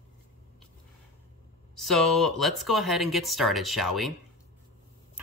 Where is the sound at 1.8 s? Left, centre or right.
Centre.